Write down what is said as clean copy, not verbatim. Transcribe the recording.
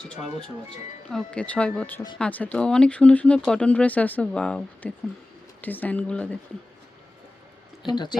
6 বছর বাচ্চা। ওকে, 6 বছর। আচ্ছা, তো অনেক সুন্দর সুন্দর কটন ড্রেস আছে। ওয়াও, দেখুন ডিজাইনগুলো দেখুন। এটা।